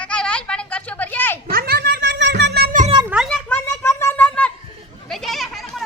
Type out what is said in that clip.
કાકા વાલ પાણી કરશો ભરી આય. માર માર માર માર માર માર માર માર માર નાખ માર નાખ માર માર માર માર. બે જાય.